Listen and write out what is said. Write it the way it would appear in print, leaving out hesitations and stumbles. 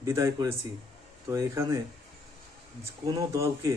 বিদায় করেছি। তো এখানে কোনো দলকে।